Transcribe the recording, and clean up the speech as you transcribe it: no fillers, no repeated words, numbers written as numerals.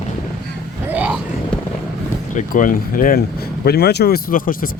Прикольно, реально. Понимаю, чого ви сюди хочете.